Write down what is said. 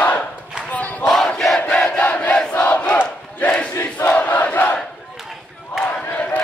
AKP'den hesabı gençlik soracak.